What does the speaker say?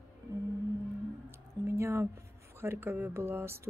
У меня в Харькове была студия.